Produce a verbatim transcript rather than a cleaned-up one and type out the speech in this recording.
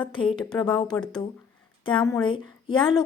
थेट प्रभाव पडतो. त्यामुळे या लोक.